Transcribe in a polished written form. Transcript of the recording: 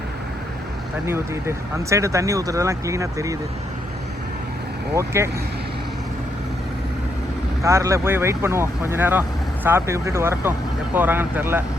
தண்ணி ஊற்றிக்கிட்டு அந்த சைடு தண்ணி ஊற்றுறதெல்லாம் க்ளீனாக தெரியுது. ஓகே, காரில் போய் வெயிட் பண்ணுவோம் கொஞ்ச நேரம். சாப்பிட்டு விட்டுட்டு வரட்டும். எப்போ வராங்கன்னு தெரில.